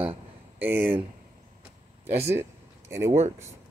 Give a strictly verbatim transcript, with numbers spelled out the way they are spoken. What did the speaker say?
And that's it. And it works.